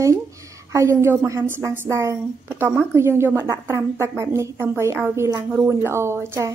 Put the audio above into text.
ង ហើយយើងយកមកហាន់ស្ដើងស្ដើង។ បន្ទាប់មកគឺយើងយកមកដាក់ត្រាំទឹកបែបនេះ ដើម្បីឲ្យវាឡើងរួញល្អចា។